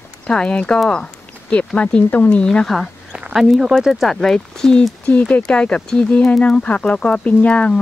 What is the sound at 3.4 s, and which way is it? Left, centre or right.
Speech, centre.